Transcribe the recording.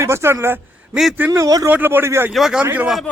Bus ஸ்டாண்ட்ல நீ தின்னு ஓட்டு ரோட்ல போடுவியா? இங்க வா காமிக்கிறவா.